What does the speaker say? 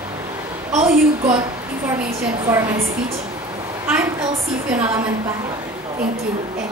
All you got information for my speech. I'm Elsie Fiona Lamanpa. Thank you. And